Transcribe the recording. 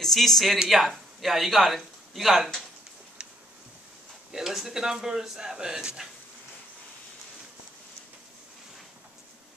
It's C city. Yeah, you got it. You got it. Okay, let's look at number 7.